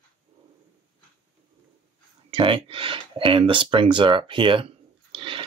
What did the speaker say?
Okay, and the springs are up here.